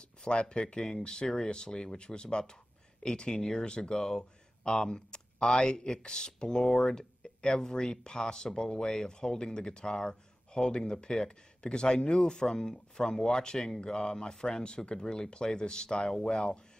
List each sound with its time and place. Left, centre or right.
0.0 s speech: left